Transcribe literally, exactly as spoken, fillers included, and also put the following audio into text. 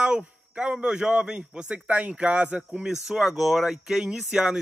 Calma, meu jovem, você que está em casa, começou agora e quer iniciar no